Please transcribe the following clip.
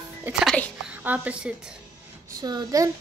It's like opposite. So then.